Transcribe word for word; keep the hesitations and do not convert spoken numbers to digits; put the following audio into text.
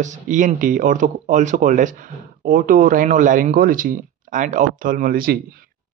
E N T, also called as otorhinolaryngology and ophthalmology.